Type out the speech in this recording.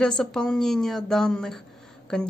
Для заполнения данных.